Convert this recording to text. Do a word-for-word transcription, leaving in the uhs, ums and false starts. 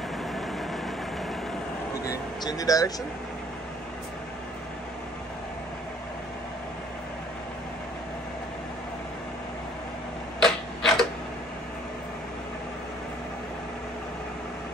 Okay, change the direction.